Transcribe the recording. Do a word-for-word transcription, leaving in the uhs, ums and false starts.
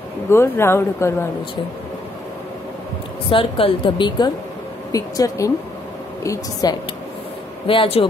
ગોળ રાઉન્ડ કરવાનું છે. Circle the bigger picture in each set. હવે આ જો.